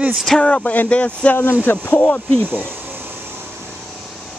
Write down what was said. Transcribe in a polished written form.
It's terrible, and they're selling them to poor people.